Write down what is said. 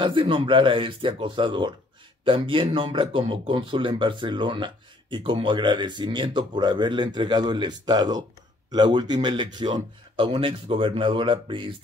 De nombrar a este acosador, también nombra como cónsul en Barcelona y como agradecimiento por haberle entregado el Estado la última elección a una exgobernadora priista.